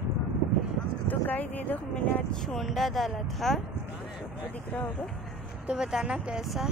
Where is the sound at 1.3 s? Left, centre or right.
Left.